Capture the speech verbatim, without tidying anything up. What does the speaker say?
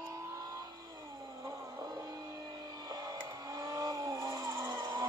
(no speech)